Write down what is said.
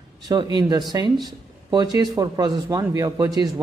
So in the sense, purchase for process 1, we have purchased